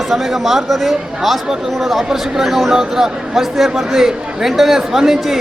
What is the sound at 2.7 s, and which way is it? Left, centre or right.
Speech, centre.